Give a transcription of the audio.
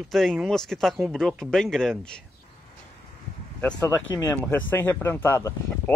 Tem umas que tá com o broto bem grande. Essa daqui mesmo, recém-replantada.